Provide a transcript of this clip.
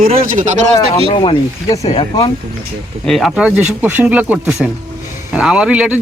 তাদের অবস্থা কি? আমরাও মানি, ঠিক আছে। এখন এই আপনারা যেসব কোশ্চেনগুলো করতেছেন আমার রিলেটেড।